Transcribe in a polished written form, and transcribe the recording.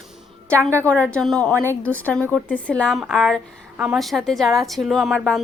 চাঙ্গা করার জন্য অনেক দুষ্টামি করতেছিলাম। আর আমার সাথে যারা ছিল আমার।